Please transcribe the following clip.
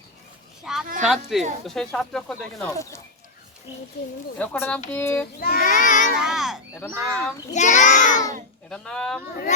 সাতটি। তো সেই সাতটি অক্ষর দেখে নাও। এই অক্ষরটার নাম কি? এটার নাম? এটার নাম?